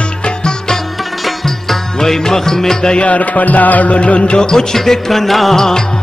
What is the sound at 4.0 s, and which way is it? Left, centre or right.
Music, left.